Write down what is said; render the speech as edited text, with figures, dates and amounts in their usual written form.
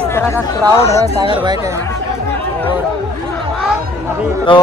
इस तरह का क्राउड है सागर भाई के यहाँ। और अभी तो।